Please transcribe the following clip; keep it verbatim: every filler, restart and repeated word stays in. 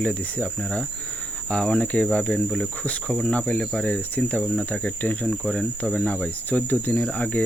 দিছি। আপনারা অনেকে ভাবেন বলে খোঁজ খবর না পাইলে পারে চিন্তা ভাবনা থাকে, টেনশন করেন, তবে না ভাই, চোদ্দ দিনের আগে।